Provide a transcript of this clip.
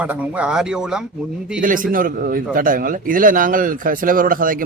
மாட்டாங்க. உங்க ஆரியோளம் முந்தி இதில் சின்ன ஒரு தட்டங்கள். இதில் நாங்கள் சில பேரோட கதைக்கும்.